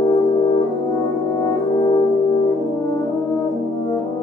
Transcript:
(no speech)